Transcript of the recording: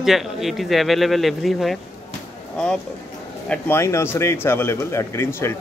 It is available everywhere? At my nursery it's available at Green Shelter.